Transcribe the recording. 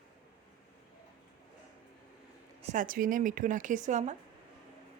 સાચવીને મીઠું નાખીશું આમાં.